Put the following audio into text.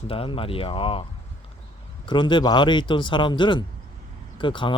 말이야. 그런데 마을에 있던 사람들은 그 강아.